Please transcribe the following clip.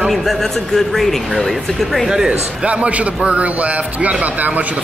I mean, that's a good rating, really. It's a good rating. That is. That much of the burger left. We got about that much of the